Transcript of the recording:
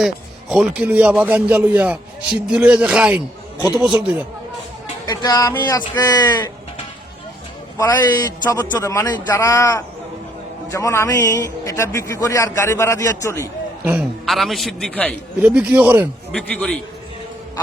কলকি লইয়া বা গাঞ্জা লইয়া সিদ্ধি লইয়া যে খাইন, কত বছর ধরে? এটা আমি আজকে প্রায় 6 বছর, মানে যারা যেমন আমি এটা বিক্রি করি আর গাড়ি ভাড়া দিয়ে চলি, আর আমি সিদ্ধি খাই। এটা বিক্রিও করেন? বিক্রি করি।